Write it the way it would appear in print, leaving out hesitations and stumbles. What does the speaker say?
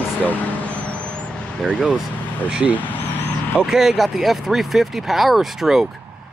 Still. There he goes, or she. Okay, got the F-350 Powerstroke.